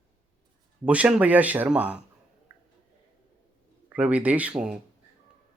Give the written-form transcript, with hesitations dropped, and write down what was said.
भूषण भैया शर्मा, रवी देशमुख.